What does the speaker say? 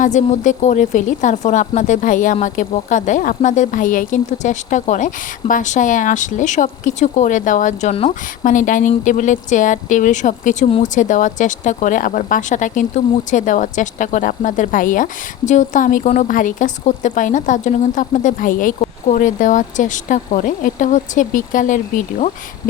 মাঝে মধ্যে করে ফেলি, তারপর আপনাদের ভাইয়া আমাকে বকা দেয়। আপনাদের ভাইয়াই কিন্তু চেষ্টা করে বাসায় আসলে সব কিছু করে দেওয়ার জন্য, মানে ডাইনিং টেবিলের চেয়ার টেবিল সব কিছু মুছে দেওয়ার চেষ্টা করে, আবার বাসাটা কিন্তু মুছে দেওয়ার চেষ্টা করে আপনাদের ভাইয়া। যেহেতু আমি কোনো ভারী কাজ করতে পারি না, তার জন্য কিন্তু আপনাদের ভাইয়াই করে দেওয়ার চেষ্টা করে। এটা হচ্ছে বিকালের ভিডিও।